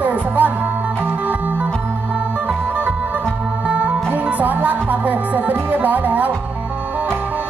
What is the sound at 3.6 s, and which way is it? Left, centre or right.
Music, right.